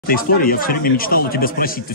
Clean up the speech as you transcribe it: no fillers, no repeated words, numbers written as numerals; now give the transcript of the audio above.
Истории я все время мечтал у тебя спросить. Ты